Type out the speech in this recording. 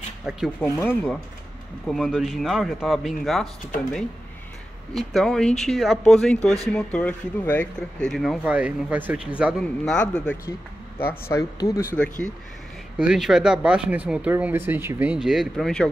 Aqui o comando, ó. O comando original já estava bem gasto também. Então a gente aposentou esse motor aqui do Vectra. Ele não vai ser utilizado nada daqui, tá? Saiu tudo isso daqui. Inclusive a gente vai dar baixa nesse motor, vamos ver se a gente vende ele. Provavelmente